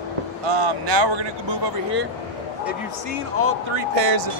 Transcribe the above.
Now we're gonna move over here. If you've seen all three pairs of